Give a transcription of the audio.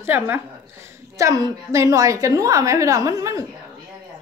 แซ่บไหม จ้ำหน่อยๆ ก็นัวไหมพี่น้อง มัน